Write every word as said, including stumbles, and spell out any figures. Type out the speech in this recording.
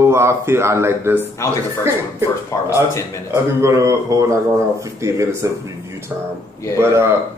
I feel I like this. I don't think the first one, first part was ten minutes. I think we're gonna hold like around fifteen minutes of review time. Yeah. But uh.